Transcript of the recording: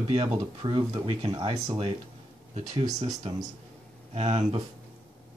Be able to prove that we can isolate the two systems. And